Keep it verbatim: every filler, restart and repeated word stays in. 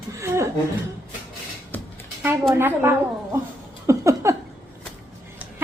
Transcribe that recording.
ให้โบนัสเป้า